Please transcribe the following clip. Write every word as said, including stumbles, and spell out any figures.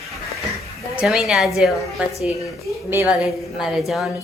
જમીને આજે પછી બે વાગે મારે જવાનું.